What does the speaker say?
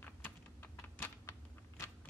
(no speech)